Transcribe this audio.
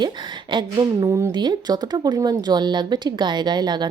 একদম নুন দিয়ে যতটা পরিমাণ জল লাগবে ঠিক গায়ে গায়ে লাগানো।